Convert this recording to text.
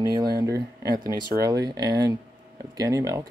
Nylander, Anthony Cirelli, and Evgeny Malkin.